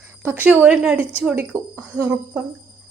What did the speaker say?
പക്ഷെ ഓരെന്നെ അടിച്ചോടിക്കും, അത് ഉറപ്പാണ്.